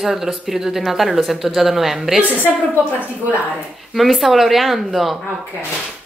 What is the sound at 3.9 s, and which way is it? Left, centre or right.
Speech, centre.